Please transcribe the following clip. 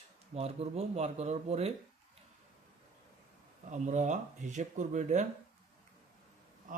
মার করব। মার করার পরে আমরা হিসেব করবো এটা।